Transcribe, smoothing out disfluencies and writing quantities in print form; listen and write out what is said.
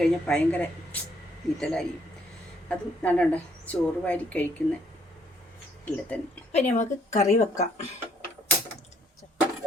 കഴിഞ്ഞാൽ ഭയങ്കര നീറ്റലായിരിക്കും. അതും കണ്ടോ, ചോറ് വാരി കഴിക്കുന്ന അല്ലേ തന്നെ. പിന്നെ നമുക്ക് കറി വെക്കാം.